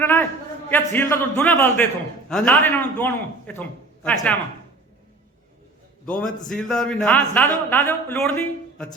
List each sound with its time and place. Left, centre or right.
0.0 s a man's voice: centre
6.1 s a man's voice: centre